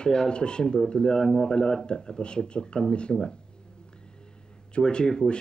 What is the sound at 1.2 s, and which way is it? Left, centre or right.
Speech, centre.